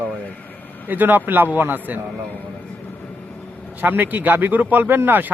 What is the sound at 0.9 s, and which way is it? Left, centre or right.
Speech, right.